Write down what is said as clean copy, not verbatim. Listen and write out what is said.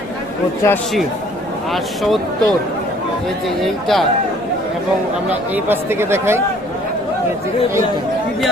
85 আর 70, এই যে এইটা। এবং আমরা এই পাশ থেকে দেখাই, এই যে এইটা।